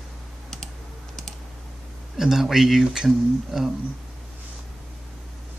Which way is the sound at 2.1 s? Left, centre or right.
Centre.